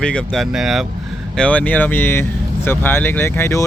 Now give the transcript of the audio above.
พี่กัปตันนะครับเดี๋ยววันนี้เรามีเซอร์ไพรส์เล็ก ๆ ให้ดู